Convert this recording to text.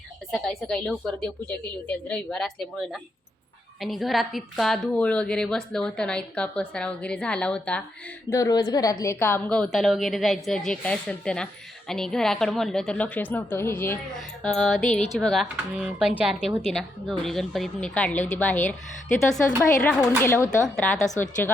सकाळी सकाळी लवकर देवपूजा केली होती, आज रविवार असल्यामुळे ना. आणि घरात इतका धूळ वगैरे बसलं होतं ना, इतका पसारा वगैरे झाला होता. दररोज घरातले काम, गवताला वगैरे जायचं जे काय असेल ते ना. आणि घराकडं म्हणलं तर लक्षच नव्हतं. हे जे देवीची बघा पंचारती होती ना, गौरी गणपतीत मी काढले होती बाहेर, ते तसंच बाहेर राहून गेलं होतं. तर आता स्वच्छ.